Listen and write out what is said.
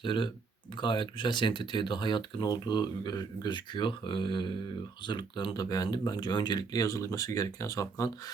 Gayet güzel, sentetiğe daha yatkın olduğu gözüküyor. Hazırlıklarını da beğendim. Bence öncelikle yazılması gereken safkan.